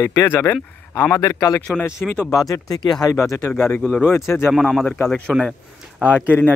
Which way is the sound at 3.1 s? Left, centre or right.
Left.